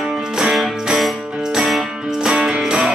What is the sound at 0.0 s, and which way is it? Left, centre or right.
Music, centre.